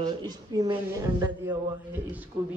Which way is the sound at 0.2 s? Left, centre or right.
Centre.